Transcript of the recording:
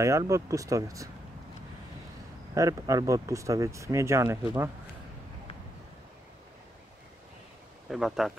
Albo odpustowiec. Herb albo odpustowiec. Miedziany chyba. Chyba tak.